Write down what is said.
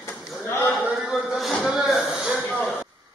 Very good, जल्दी चले।